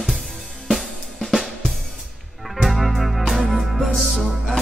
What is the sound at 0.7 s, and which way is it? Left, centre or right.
Drum kit, centre.